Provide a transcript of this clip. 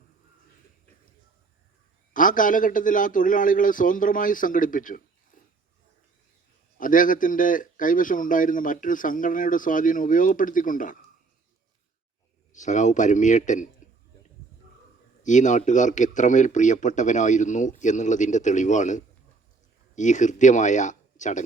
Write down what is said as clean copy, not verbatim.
ആ കാലഘട്ടത്തിൽ ആ തൊഴിലാളികളെ സ്വതന്ത്രമായി സംഘടിപ്പിച്ചു. അദ്ദേഹത്തിന്റെ കൈവശമുണ്ടായിരുന്ന മറ്റൊരു സംഘടനയുടെ സ്വാധീനം ഉപയോഗപ്പെടുത്തിക്കൊണ്ടാണ്. സഖാവ് പരമിയേട്ടൻ ഈ നാട്ടുകാർക്ക് എത്രമേൽ പ്രിയപ്പെട്ടവനായിരുന്നു എന്നുള്ളതിന്റെ തെളിവാണ് ഈ ഹൃദ്യമായ ചടങ്ങ്.